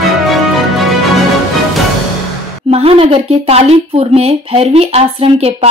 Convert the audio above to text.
महानगर के कालीपुर में भैरवी आश्रम के